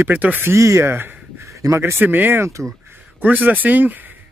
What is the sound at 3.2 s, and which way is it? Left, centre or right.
Speech, right.